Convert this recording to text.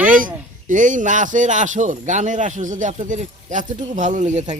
এই নাচের আসর, গানের আসর যদি আপনাদের এতটুকু ভালো লেগে থাকে।